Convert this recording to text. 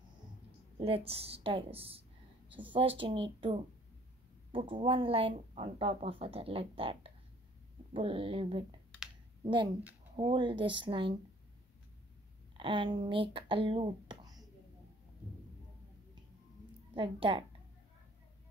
Let's tie this. So first you need to put one line on top of other like that. Pull a little bit. Then hold this line and make a loop like that.